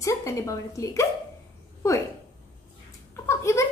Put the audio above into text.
തന്റെ ഭവനത്തിലേക്ക് പോയി. അപ്പം ഇവർ